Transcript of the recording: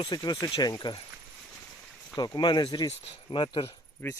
Досить височенька. Так, у мене зріст метр.